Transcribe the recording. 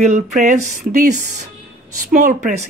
We'll press this small press.